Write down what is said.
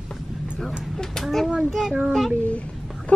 I want zombie.